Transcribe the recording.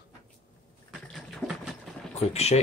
Quick shake.